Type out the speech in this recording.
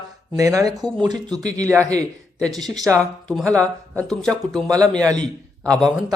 नैनाने खूप मोठी चुकी केली आहे, त्याची शिक्षा तुम्हाला आणि तुमच्या कुटुंबाला मिळाली. आबा म्हणतात.